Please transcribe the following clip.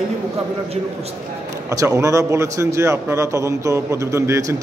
আইনি মোকাবেলার জন্য প্রস্তুত। আচ্ছা, ওনারা বলেছেন যে আপনারা তদন্ত প্রতিবেদন দিয়েছেন।